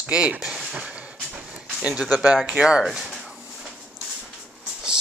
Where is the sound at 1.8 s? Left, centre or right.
Centre.